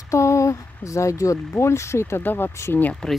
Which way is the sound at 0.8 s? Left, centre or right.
Left.